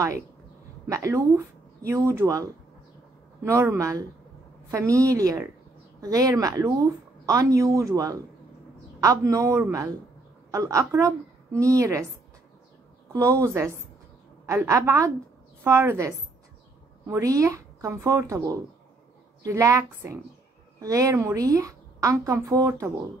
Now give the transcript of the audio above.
Like. مألوف usual، normal، familiar. غير مألوف unusual، abnormal. الأقرب nearest، closest. الأبعد farthest. مريح comfortable، relaxing. غير مريح uncomfortable.